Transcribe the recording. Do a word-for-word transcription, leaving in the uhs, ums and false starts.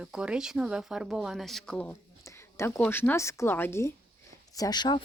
Коричневе фарбоване скло. Також на складі ця шафа.